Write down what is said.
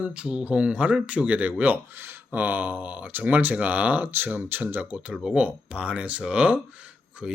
주홍화를 피우게 되고요. 정말 제가 처음 천자꽃을 보고 반해서 거의.